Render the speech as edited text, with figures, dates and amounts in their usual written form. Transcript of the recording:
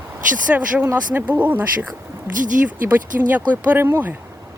Чи це вже у нас не було у наших дідів і батьків ніякої перемоги?